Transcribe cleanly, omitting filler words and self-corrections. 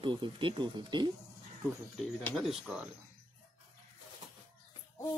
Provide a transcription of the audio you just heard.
250 250 250 ఈ విధంగా తీసుకోవాలి.